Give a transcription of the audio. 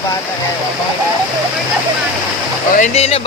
Bata yan. Oh, hindi na.